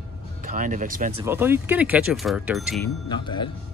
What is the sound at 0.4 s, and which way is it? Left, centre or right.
Speech, right.